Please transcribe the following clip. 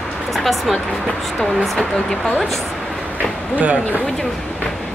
Сейчас посмотрим, что у нас в итоге получится. Будем, не будем.